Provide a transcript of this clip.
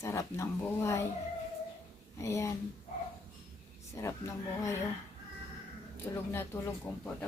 Sarap ng buhay. Ayan. Sarap ng buhay, oh. Tulog na tulog, comfortable.